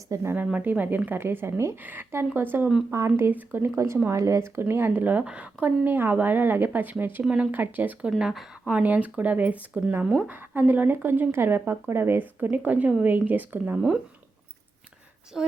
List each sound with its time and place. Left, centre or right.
0.1 s speech: right
0.5 s speech: right
1.8 s speech: right
4.9 s speech: right
8.2 s speech: centre
8.6 s speech: right
15.3 s speech: centre